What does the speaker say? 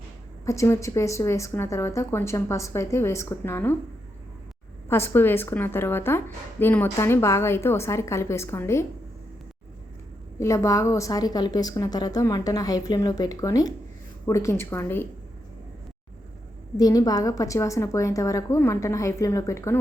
పచ్చిమిర్చి పేస్ట్ వేసుకున్న తర్వాత కొంచెం పసుపు అయితే వేసుకుంటున్నాను. పసుపు వేసుకున్న తర్వాత దీని మొత్తాన్ని బాగా అయితే ఒకసారి కలిపేసుకోండి. ఇలా బాగా ఒకసారి కలిపేసుకున్న తర్వాత మంటను హై ఫ్లేమ్లో పెట్టుకొని ఉడికించుకోండి. దీన్ని బాగా పచ్చివాసన పోయేంత వరకు మంటను హై ఫ్లేమ్లో పెట్టుకొని.